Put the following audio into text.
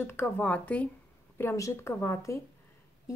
Жидковатый, прям жидковатый.